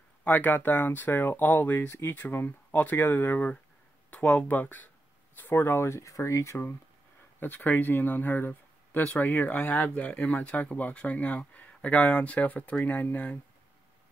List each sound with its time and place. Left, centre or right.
0.2 s speech: left
1.9 s speech: left
2.1 s speech: left
7.3 s speech: left